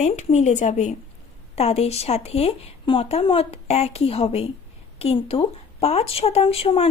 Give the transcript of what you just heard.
মিলে যাবে, তাদের সাথে মতামত একই হবে। কিন্তু 5%